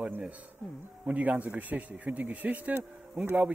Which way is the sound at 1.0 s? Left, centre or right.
Right.